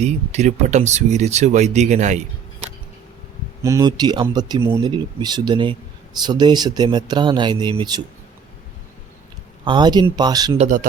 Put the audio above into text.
തിരുപ്പട്ടം സ്വീകരിച്ച് വൈദികനായി. 353-ൽ വിശുദ്ധനെ സ്വദേശത്തെ മെത്രാനായി നിയമിച്ചു. ആര്യൻ പാഷണ്ഡത.